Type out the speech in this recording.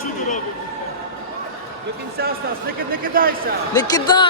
До кінця, Стас, не кидайся! Не кидай!